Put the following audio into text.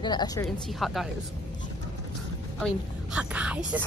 We're gonna usher and see hot guys. I mean, hot guys.